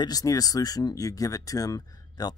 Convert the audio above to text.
They just need a solution. You give it to them. They'll